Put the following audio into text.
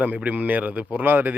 நம்ம எப்படி முன்னேறது, பொருளாதார.